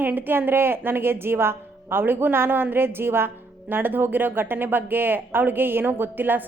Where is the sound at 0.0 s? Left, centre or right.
Right.